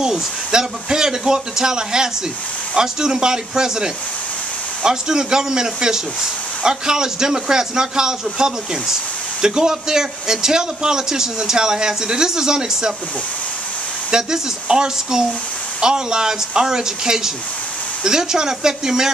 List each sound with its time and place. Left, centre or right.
0.0 s speech: centre
14.1 s speech: centre